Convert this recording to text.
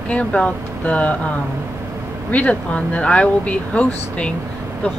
About the readathon that I will be hosting the